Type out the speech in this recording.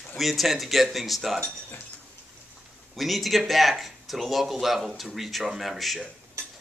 We intend to get things done. We need to get back to the local level to reach our membership.